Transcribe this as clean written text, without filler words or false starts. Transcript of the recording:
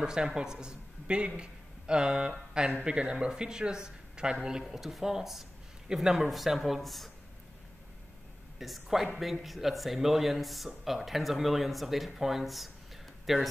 Of samples is big and bigger number of features, trained will equal to false. If number of samples is quite big, let's say millions, tens of millions of data points, there is